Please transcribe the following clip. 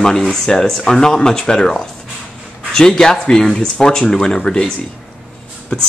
Money and status are not much better off. Jay Gatsby earned his fortune to win over Daisy. But